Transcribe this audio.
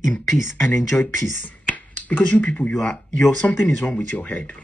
In peace and enjoy peace. Because you people, something is wrong with your head.